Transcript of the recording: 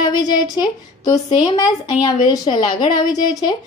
આવી જાય છે. તો સેમ એઝ અહીંયા will shell આગળ આવી જાય છે.